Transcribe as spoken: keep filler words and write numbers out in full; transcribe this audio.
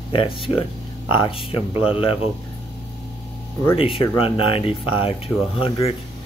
That's good. Oxygen blood level really should run ninety-five to a hundred.